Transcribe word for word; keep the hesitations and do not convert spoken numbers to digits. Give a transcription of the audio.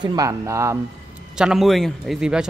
Phiên bản uh, một trăm năm mươi nha. Đấy, gi bê.